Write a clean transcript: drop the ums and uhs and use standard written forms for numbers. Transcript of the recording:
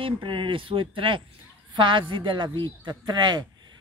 Sempre nelle sue tre fasi della vita, tre.